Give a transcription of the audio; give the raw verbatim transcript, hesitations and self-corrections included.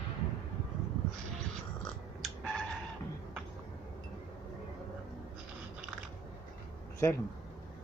Güzel mi?